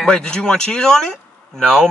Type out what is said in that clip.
Wait, did you want cheese on it? No.